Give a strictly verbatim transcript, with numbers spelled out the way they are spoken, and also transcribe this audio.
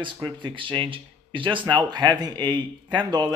Crypto exchange is just now having a ten dollar.